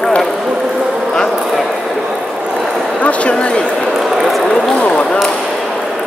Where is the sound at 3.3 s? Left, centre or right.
Centre.